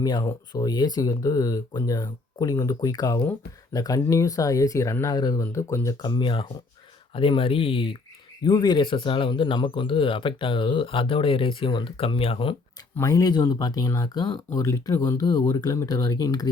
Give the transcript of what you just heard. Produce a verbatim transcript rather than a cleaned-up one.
கம்மியாகும். So AC வந்து கொஞ்சம் கூலிங் வந்து குயிக்காகவும், இந்த கண்டினியூஸாக ஏசி ரன் ஆகிறது வந்து கொஞ்சம் கம்மியாகும். அதே மாதிரி யூவி ரேசஸ்னால் வந்து நமக்கு வந்து அஃபெக்ட் ஆகிறது, அதோடைய ரேசியும் வந்து கம்மியாகும். மைலேஜ் வந்து பார்த்தீங்கன்னாக்கா ஒரு லிட்டருக்கு வந்து ஒரு கிலோமீட்டர் வரைக்கும் இன்க்ரீஸ்.